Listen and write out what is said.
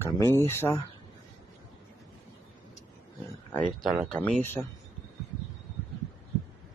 Camisa. Ahí está la camisa.